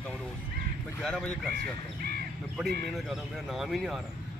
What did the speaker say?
हूँ रोज़ मैं 11 बजे घर से आता हूँ, मैं बड़ी मेहनत कर रहा हूँ, मेरा नाम ही नहीं आ रहा।